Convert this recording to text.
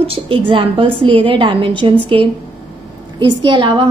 कुछ एग्जाम्पल्स लिए थे डायमेंशंस के। इसके अलावा।